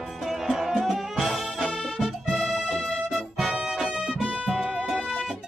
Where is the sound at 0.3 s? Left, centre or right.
Centre.